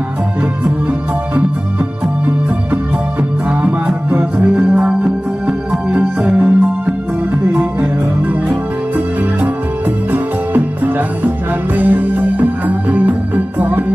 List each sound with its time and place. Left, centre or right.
4.2 s music: centre
8.5 s music: right